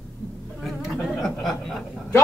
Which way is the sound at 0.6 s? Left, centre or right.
Centre.